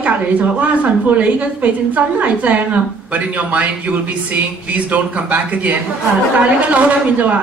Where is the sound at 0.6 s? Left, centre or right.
Right.